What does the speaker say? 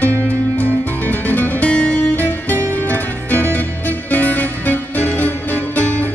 (no speech)